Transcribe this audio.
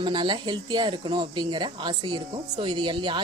நம்ம நல்லா ஹெல்த்தியா இருக்கணும் அப்படிங்கிற ஆசை இருக்கும். ஸோ இது.